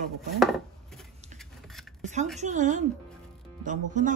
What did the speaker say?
볼까요? 상추는 너무 흔하고.